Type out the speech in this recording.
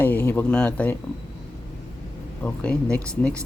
Ay, huwag na tayo. Okay, next, next.